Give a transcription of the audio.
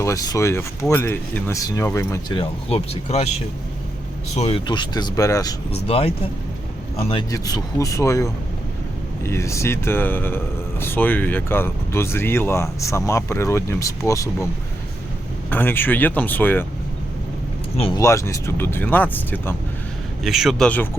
Соя в полі і насінньовий матеріал. Хлопці, краще сою ту, що ти збереш, здайте, а знайдіть суху сою і сійте сою, яка дозріла сама природнім способом. А якщо є там соя, ну, влажністю до 12, там, якщо навіть в